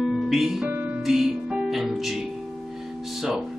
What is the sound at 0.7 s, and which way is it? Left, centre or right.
Music, right.